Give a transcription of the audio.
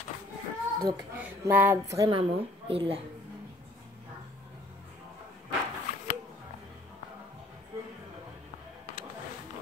Donc, ma vraie maman est là.